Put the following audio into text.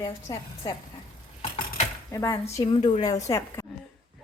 แล้วแซ่บแซ่บค่ะ แม่บ้านชิมดูแล้วแซ่บค่ะ